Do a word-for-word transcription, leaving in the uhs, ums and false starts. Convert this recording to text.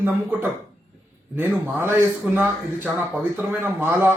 నమ్ముకుంటాం. నేను మాల వేసుకున్నా, ఇది చాలా పవిత్రమైన మాల.